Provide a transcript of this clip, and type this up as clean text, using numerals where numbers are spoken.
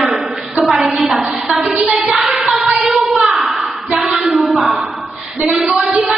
Kepada kita. Tapi kita jangan sampai lupa, jangan lupa dengan kewajiban.